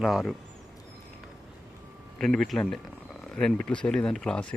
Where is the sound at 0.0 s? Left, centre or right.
Centre.